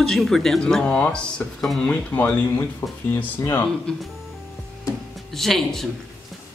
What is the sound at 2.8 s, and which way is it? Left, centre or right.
Speech, left.